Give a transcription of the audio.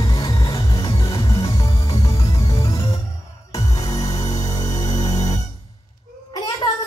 ありがとうご